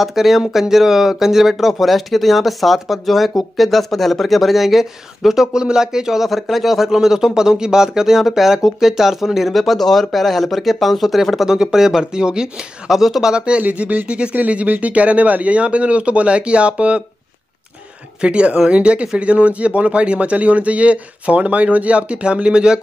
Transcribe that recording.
बात करें हम conservator of forest के, तो यहाँ पे 7 पद जो है कुक के, 10 पद हेल्पर के भरे जाएंगे। दोस्तों कुल मिला के 14 सर्कल हैं। 14 सर्कलों में दोस्तों पदों की बात करें तो यहाँ पे पैरा कुक के 499 पद और पैरा हेल्पर के 563 पदों के ऊपर यह भर्ती होगी। अब दोस्तों बात आते हैं एलिजिबिलिटी की, इसके लिए एलिजिबिलिटी क्या रहने वाली है। यहाँ पे इन्होंने दोस्तों बोला है कि आप इंडिया के सिटीजन होना चाहिए, बोनाफाइड हिमाचली होना चाहिए, साउंड माइंड होना चाहिए, आपकी फैमिली में जो है।